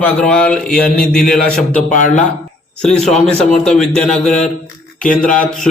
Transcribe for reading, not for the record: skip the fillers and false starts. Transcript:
अग्रवाल यांनी दिलेला शब्द पाळला. श्री स्वामी समर्थ विद्यानगर केंद्रात.